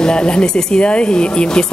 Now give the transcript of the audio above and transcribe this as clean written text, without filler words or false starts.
Las necesidades y empieza.